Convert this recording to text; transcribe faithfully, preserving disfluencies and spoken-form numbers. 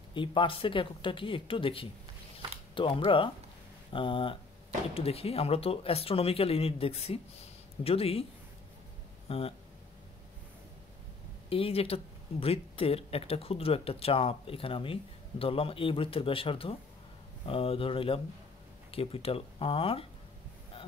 এই পারসেক এককটা কি একটু দেখি। তো আমরা একটু দেখি, আমরা তো অ্যাস্ট্রোনমিক্যাল ইউনিট দেখছি। যদি এই যে একটা বৃত্তের একটা ক্ষুদ্র একটা চাপ এখানে আমি ধরলাম, এই বৃত্তের ব্যাসার্ধ ধরে নিলাম ক্যাপিটাল আর।